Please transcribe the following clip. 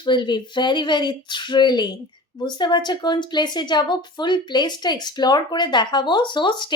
Will be very very thrilling. বুঝতে পারছো কোন প্লেসে যাব? ফুল প্লেসটা এক্সপ্লোর করে দেখাবো। সো।